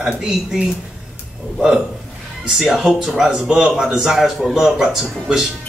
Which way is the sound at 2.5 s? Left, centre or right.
Centre.